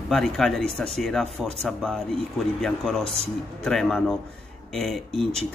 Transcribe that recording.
Bari Cagliari stasera, forza Bari, i cuori biancorossi tremano e incitano.